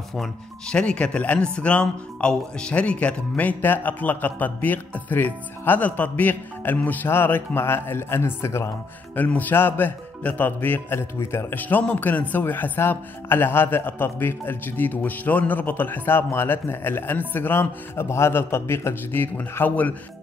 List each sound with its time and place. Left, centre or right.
0.1 s speech: centre; by 8.6 s left
9.1 s speech: left
11.8 s speech: left